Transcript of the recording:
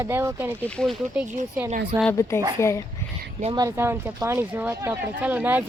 આવ્યો કે તે પુલ તૂટી ગયું છે અને આ બધા છે ને અમારે જવાનું છે પાણી જોવા, તો આપણે ચાલો ના.